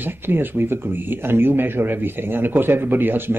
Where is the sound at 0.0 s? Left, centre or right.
Right.